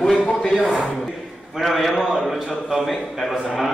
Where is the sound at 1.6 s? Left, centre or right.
Centre.